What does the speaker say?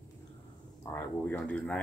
All right, what we gonna do tonight?